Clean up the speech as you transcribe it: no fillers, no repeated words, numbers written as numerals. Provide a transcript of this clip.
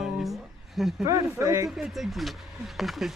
Perfect. Okay, thank you.